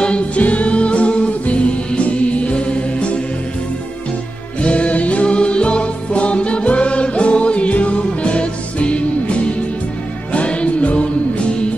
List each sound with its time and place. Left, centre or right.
0.4 s music: left
4.6 s music: left
10.3 s music: left